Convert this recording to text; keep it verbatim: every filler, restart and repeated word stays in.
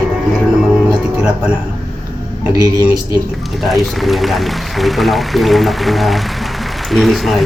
Idol. Meron namang natitira pa na ano, naglilinis din, nag-ayos sa kanilang gamit. So ito na yung una kong na linis mga.